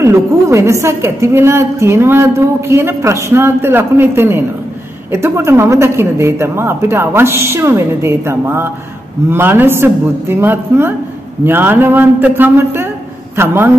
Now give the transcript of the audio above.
ලොකු වෙනසක් ඇති වෙලා තියෙනවදෝ කියන ප්‍රශ්නාර්ථ ලකුණ එතන එනවා. එතකොට මම දකින දේ තමා අපිට අවශ්‍යම වෙන දේ තමා මනස බුද්ධිමත්ම ඥානවන්තකමට තමන්.